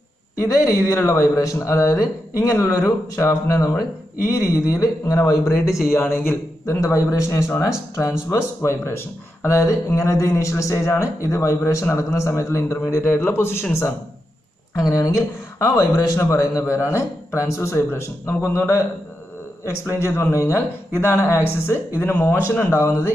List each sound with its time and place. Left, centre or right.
0.5 s speech: left
5.9 s speech: left
9.9 s speech: left
14.8 s speech: left
20.0 s speech: left
22.0 s speech: left